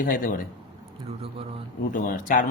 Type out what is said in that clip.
লেখা যেতে পারে? Root over one. Root over চার।